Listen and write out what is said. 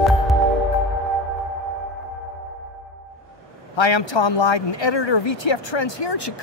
Hi, I'm Tom Lydon, editor of ETF Trends here in Chicago.